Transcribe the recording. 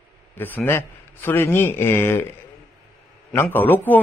ですね。それに、なんか録音。